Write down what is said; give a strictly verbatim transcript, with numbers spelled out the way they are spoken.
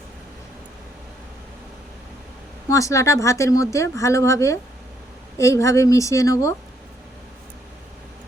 মশলাটা ভাতের মধ্যে ভালোভাবে এইভাবে মিশিয়ে নেব।